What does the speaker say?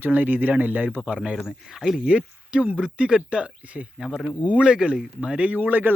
രീതിയിലാണ് എല്ലാവരും ഇപ്പോൾ പറഞ്ഞായിരുന്നത്. അതിൽ ഏറ്റവും വൃത്തികെട്ട, ഞാൻ പറഞ്ഞു ഊളകൾ, മരയൂളകൾ.